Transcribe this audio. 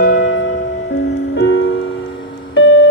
(no speech)